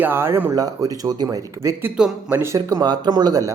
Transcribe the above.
ആഴമുള്ള ഒരു ചോദ്യമായിരിക്കും. വ്യക്തിത്വം മനുഷ്യർക്ക് മാത്രമുള്ളതല്ല.